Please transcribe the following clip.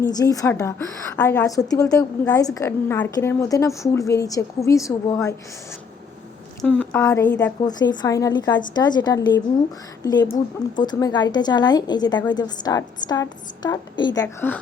নিজেই ফাটা। আর সত্যি বলতে গাইস, নারকেলের মধ্যে না ফুল বেরিয়েছে, খুবই শুভ হয়। আর এই দেখো সেই ফাইনালি কাজটা, যেটা লেবু লেবু প্রথমে গাড়িটা চালায়। এই যে দেখো, এই যে start start start, এই দেখো।